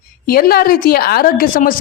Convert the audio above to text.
ಎಲ್ಲ ರೀತಿಯ ಆರೋಗ್ಯ ಸಮಸ್ಯೆ.